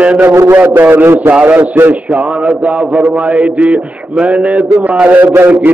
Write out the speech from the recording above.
नबुव्वत और रिसालत से शान अता फरमाई थी। मैंने तुम्हारे पर।